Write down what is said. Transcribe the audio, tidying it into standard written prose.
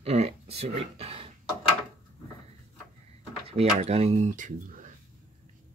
Alright, so we are going to.